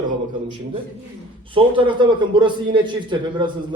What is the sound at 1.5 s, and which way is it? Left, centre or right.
A man's voice, centre.